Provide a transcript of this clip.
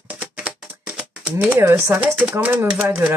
Mais ça reste quand même vague là.